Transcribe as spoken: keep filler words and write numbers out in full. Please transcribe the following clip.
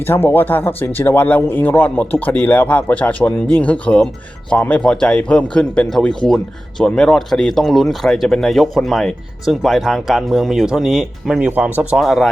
อีกทั้งบอกว่าถ้าทักษิณชินวัตรและอุ๊งอิ๊งรอดหมดทุกคดีแล้วภาคประชาชนยิ่งฮึกเหิม ความไม่พอใจเพิ่มขึ้นเป็นทวีคูณ ส่วนไม่รอดคดีต้องลุ้นใครจะเป็นนายกคนใหม่ ซึ่งปลายทางการเมืองมีอยู่เท่านี้ไม่มีความซับซ้อนอะไร